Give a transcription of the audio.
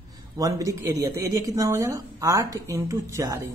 One brick area, तो area कितना हो जाएगा 8 इंटू 4।